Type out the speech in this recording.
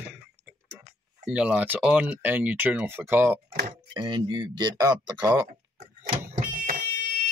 Your lights are on, and you turn off the car and you get out the car.